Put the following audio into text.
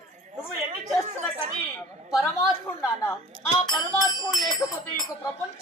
నువ్వు ఎన్ని చేస్తున్నా కానీ పరమాత్ముడు నాన్న. ఆ పరమాత్ముడు లేకపోతే ఈ యొక్క ప్రపంచం.